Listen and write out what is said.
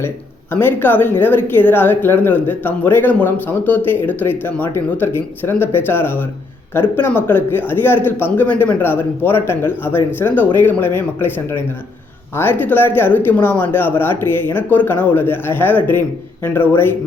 அமெரிக்காவில் நிறவெறிக்கு எதிராக கிளர்ந்தெழுந்து தம் உரைகள் மூலம் சமத்துவத்தை எடுத்துரைத்த Martin Luther king சிறந்த பேச்சாளர் ஆவார். கருப்பின மக்களுக்கு அதிகாரத்தில் பங்கு வேண்டும் என்ற அவரின் போராட்டங்கள் அவரின் சிறந்த உரைகள் மூலமே மக்களை சென்றடைந்தன. 1963ஆம் ஆண்டு அவர் ஆற்றிய "எனக்கொரு கனவு உள்ளது", I have a dream என்ற உரை.